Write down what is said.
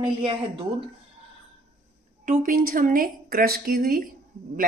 हमने लिया है दूध, 2 पिंच हमने क्रश की हुई ब्लैक।